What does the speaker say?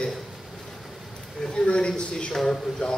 And if you're writing C# or Java,